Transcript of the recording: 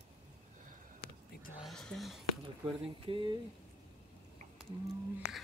Ahí te va este. Recuerden que.